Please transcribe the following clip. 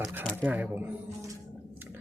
ตัดขาดง่ายครับผม